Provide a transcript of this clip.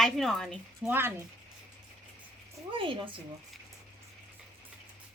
พี่น้องอันนี้หัวอันนี้ โอ้ยเนาะสัว